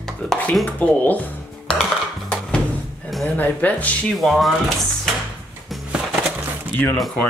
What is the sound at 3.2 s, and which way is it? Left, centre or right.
Speech, left.